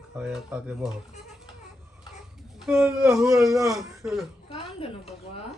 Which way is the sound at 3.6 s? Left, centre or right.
Centre.